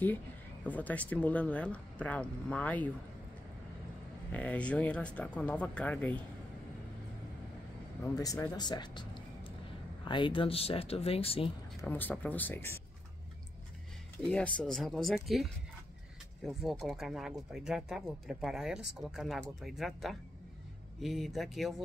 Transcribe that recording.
Eu vou estar estimulando ela para maio, junho ela está com a nova carga aí. Vamos ver se vai dar certo. Aí dando certo eu venho sim para mostrar para vocês. E essas ramas aqui eu vou colocar na água para hidratar, vou preparar elas, colocar na água para hidratar. E daqui eu vou